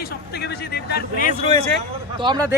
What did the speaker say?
সব থেকে বেশি দেবদার ক্রেজ রয়েছে, তো আমরা।